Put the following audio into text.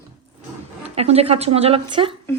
এখন যে খাচ্ছ মজা লাগছে?